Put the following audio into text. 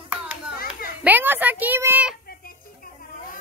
Vengo aquí, ve.